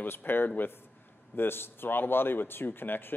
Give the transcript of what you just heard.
It was paired with this throttle body with two connections.